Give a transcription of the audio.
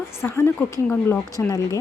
Sahana cooking on blog ಚಾನಲ್ಗೆ.